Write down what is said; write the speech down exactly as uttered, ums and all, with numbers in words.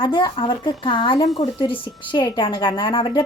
അത് അവർക്ക് കാലം കൊടുത്തൊരു ശിക്ഷയായിട്ടാണ് കാണുന്നത്. കാരണം അവരുടെ.